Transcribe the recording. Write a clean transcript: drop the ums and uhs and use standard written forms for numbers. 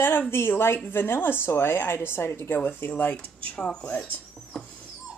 Instead of the light vanilla soy, I decided to go with the light chocolate.